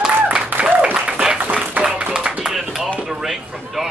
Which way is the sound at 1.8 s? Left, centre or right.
Right.